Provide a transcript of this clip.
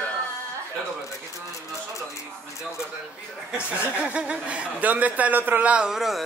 Loco, pero trajiste uno solo y me tengo que cortar el pie. ¿Dónde está el otro lado, brother?